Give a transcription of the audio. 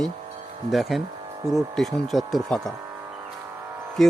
দেখেন পুরো স্টেশন চত্বর ফাঁকা, কেউ।